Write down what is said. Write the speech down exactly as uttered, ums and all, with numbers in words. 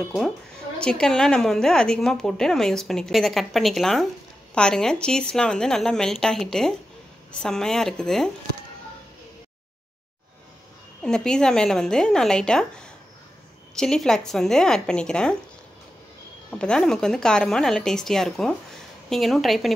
இருக்கும். சிக்கன்லாம் நம்ம வந்து அதிகமாக போட்டு நம்ம யூஸ் பண்ணிக்கலாம். இதை கட் பண்ணிக்கலாம். பாருங்கள், சீஸ்லாம் வந்து நல்லா மெல்ட் ஆகிட்டு செம்மையாக இருக்குது. இந்த பீஸா மேலே வந்து நான் லைட்டாக சில்லி ஃப்ளாக்ஸ் வந்து ஆட் பண்ணிக்கிறேன். அப்போ தான் நமக்கு வந்து காரமாக நல்லா டேஸ்டியாக இருக்கும். நீங்கள் இன்னும் ட்ரை பண்ணி.